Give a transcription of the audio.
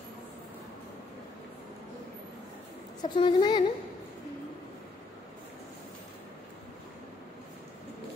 सब समझ में आया ना?